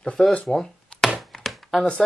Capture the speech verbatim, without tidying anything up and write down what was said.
The first one and the second.